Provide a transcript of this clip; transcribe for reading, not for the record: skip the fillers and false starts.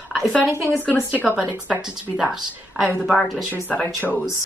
If anything is going to stick up, I'd expect it to be that out of the bar glitters that I chose.